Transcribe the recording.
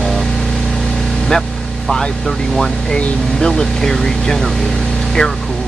MEP 531A military generator. It's air-cooled.